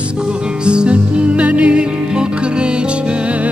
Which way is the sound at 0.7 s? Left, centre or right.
Right.